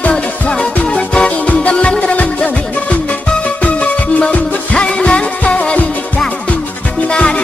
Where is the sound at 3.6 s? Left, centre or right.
Left.